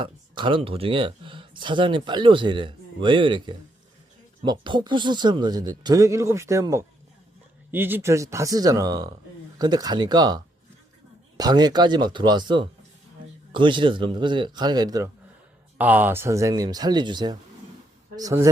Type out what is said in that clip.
가는 도중에 사장님 빨리 오세요 이래. 왜요 이렇게. 막 폭포수처럼 넘치는데 저녁 7시 되면 막 이 집 저 집 다 쓰잖아. 근데 가니까 방에까지 막 들어왔어. 거실에서 넘쳐. 그래서 가니까 이러더라. 아, 선생님 살려주세요. 선생님.